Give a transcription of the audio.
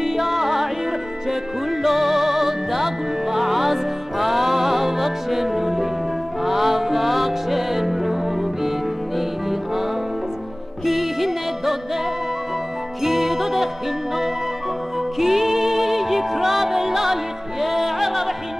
יעיר שכולו דגול ועז, אבקשנו לי, אבקשנו מני אז. כי הנה דודך, כי דודך הינו, כי יקרב אלייך יערב.